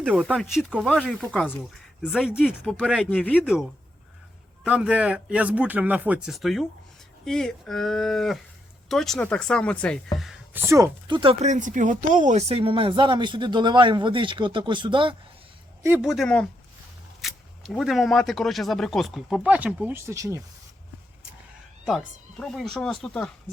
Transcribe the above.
Відео, там чітко важив і показував. Зайдіть в попереднє відео, там, де я з бутлем на фотці стою, і точно так само цей. Все, тут, в принципі, готово ось цей момент. Зараз ми сюди доливаємо водички отако сюди і будемо мати, коротше, з абрикоскою. Побачимо, вийде чи ні. Так, спробуємо, що у нас тут.